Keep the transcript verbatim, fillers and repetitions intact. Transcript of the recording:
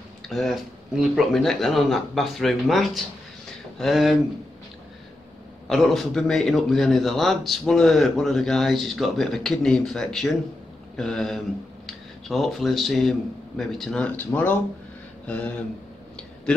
Uh, nearly broke my neck then on that bathroom mat. Um, I don't know if I'll be meeting up with any of the lads. One of, one of the guys has got a bit of a kidney infection, um, so hopefully I'll see him maybe tonight or tomorrow. Um, they